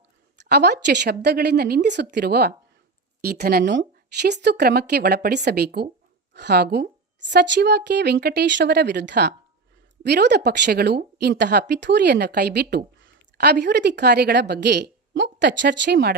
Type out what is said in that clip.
ಅವಾಚ್ಯ ಶಬ್ದಗಳಿಂದ ನಿಂದಿಸುತ್ತಿರುವ ಈತನನ್ನು ಶಿಸ್ತು ಕ್ರಮಕ್ಕೆ ಒಳಪಡಿಸಬೇಕು ಹಾಗೂ ಸಚಿವ ಕೆ ವೆಂಕಟೇಶ್ ರವರ ವಿರುದ್ಧ ವಿರೋಧ ಪಕ್ಷಗಳು ಇಂತಹ ಪಿತೂರಿಯನ್ನು ಕೈಬಿಟ್ಟು ಅಭಿವೃದ್ಧಿ ಕಾರ್ಯಗಳ ಬಗ್ಗೆ ಮುಕ್ತ ಚರ್ಚೆ.